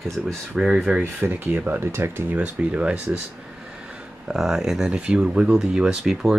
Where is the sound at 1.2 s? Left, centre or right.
Right.